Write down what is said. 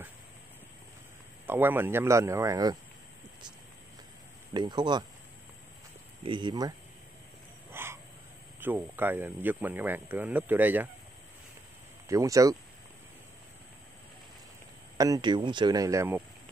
Tổng quá mình nhắm lên rồi các bạn ơi. Điện khúc thôi. Nguy hiểm quá. Chù cây là giật mình các bạn, tưởng núp vô đây chứ. Triệu Quân Sự. Anh Triệu Quân Sự này là một.